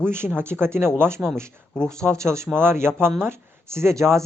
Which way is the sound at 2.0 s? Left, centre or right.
Right.